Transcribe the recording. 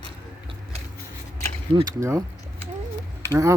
เดี๋ยว นะ